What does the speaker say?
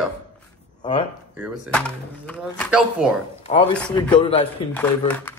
All right. Here was it. Let's go for it. Obviously, goated ice cream flavor.